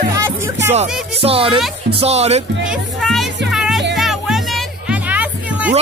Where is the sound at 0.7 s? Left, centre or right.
Right.